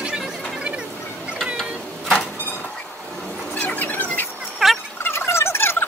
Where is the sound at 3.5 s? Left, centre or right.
Left.